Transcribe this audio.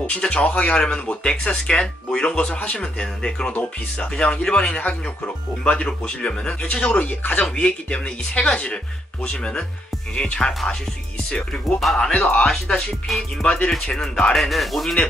진짜 정확하게 하려면 뭐 DEXA scan 뭐 이런 것을 하시면 되는데 그런 건 너무 비싸. 그냥 일반인이 하긴 좀 그렇고 인바디로 보시려면은 대체적으로 가장 위에 있기 때문에 이 세 가지를 보시면은 굉장히 잘 아실 수 있어요. 그리고 말 안 해도 아시다시피 인바디를 재는 날에는 본인의